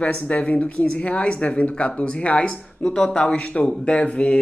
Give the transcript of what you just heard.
Estivesse devendo R$ 15, devendo R$ 14, no total estou devendo.